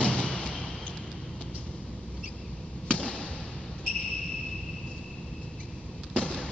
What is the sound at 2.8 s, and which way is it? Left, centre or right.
Basketball bounce, left.